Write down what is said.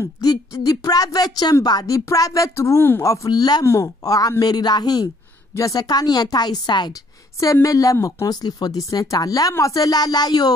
The private chamber, the private room of Lemon or Mary Rahim. Joyce Sekani enter inside. Say make Lemon come sleep for the center. Lemon say lie lie yo.